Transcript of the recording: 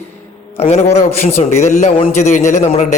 അങ്ങനെ കുറേ ഓപ്ഷൻസ് ഉണ്ട്. ഇതെല്ലാം ഓൺ ചെയ്ത് കഴിഞ്ഞാൽ നമ്മുടെ